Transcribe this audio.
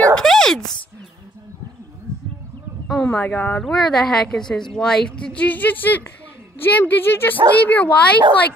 Your kids! Oh my god, where the heck is his wife? Did you just, Jim, did you just leave your wife? Like,